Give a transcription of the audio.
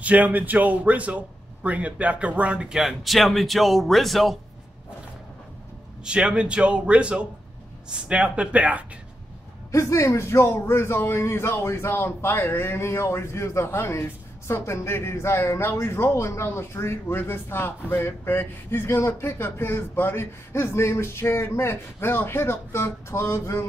Jammin' Joe Rizzo, bring it back around again. Jammin' Joe Rizzo. Jammin' Joe Rizzo, snap it back. His name is Joe Rizzo, and he's always on fire, and he always gives the honeys something they desire. Now he's rolling down the street with his top lit back. He's gonna pick up his buddy. His name is Chad Mack. They'll hit up the clubs and